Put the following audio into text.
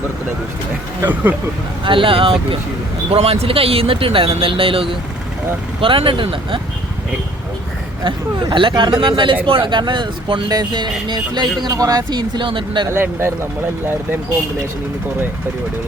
Birthday ആഘോഷിക്കുന്നത്. അല്ല, okay. ബ്രൊമാൻസിൽ കയ്യിൽ നിന്നിട്ടുണ്ടായിരുന്നു എന്തായാലും ഡയലോഗ് കുറേ കണ്ടിട്ടുണ്ട്. ഏ? അല്ല, കാരണം എന്ന് പറഞ്ഞാൽ കാരണം സ്പോണ്ടേനിയസിലായിട്ട് ഇങ്ങനെ കുറേ സീൻസിൽ വന്നിട്ടുണ്ടായിരുന്നു. അല്ല, ഉണ്ടായിരുന്നു. നമ്മളെല്ലാവരുടെയും കോമ്പിനേഷനിൽ നിന്ന് കുറേ പരിപാടികൾ.